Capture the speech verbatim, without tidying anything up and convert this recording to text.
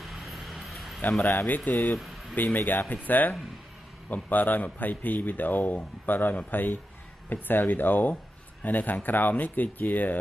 កាមេរ៉ាវាគឺពីរ megapixel ប្រាំពីររយម្ភៃ p វីដេអូប្រាំពីររយម្ភៃ pixel វីដេអូហើយនៅខាងក្រោមនេះគឺជា។